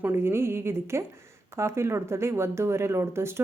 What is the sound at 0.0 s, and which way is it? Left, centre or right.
Speech, right.